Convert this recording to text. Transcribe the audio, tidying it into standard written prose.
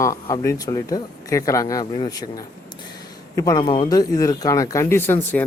அப்படின்னு சொல்லிட்டு கேட்குறாங்க அப்படின்னு வச்சுக்கோங்க. இப்போ நம்ம வந்து இதற்கான கண்டிஷன்ஸ்.